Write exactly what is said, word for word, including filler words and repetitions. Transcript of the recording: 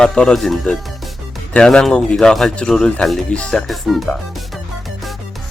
떨어진 듯 대한항공기가 활주로를 달리기 시작했습니다.